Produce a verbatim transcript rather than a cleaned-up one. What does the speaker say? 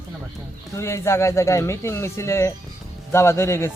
তুই এই জায়গায় জায়গায় মিটিং মিছিলে যাওয়া ধরে গেছিস।